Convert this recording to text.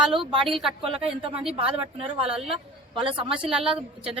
వాళ్ళు బాడీలు కట్టుకోలేక ఎంతో మంది బాధపడుతున్నారు. వాళ్ళ సమస్యలల్లో.